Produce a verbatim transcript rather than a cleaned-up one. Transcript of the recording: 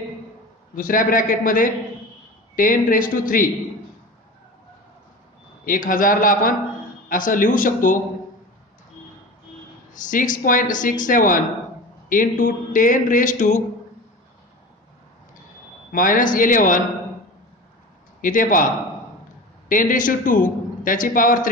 दुसऱ्या ब्रॅकेटमध्ये ten raise to three. एक हजारला आपण असं लिहू शकतो six point six seven into ten raise to minus eleven. इथे पहा, ten raise to to त्याची पॉवर.